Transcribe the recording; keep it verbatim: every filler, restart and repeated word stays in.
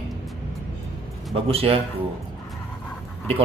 Bagus ya tuh. Jadi kalau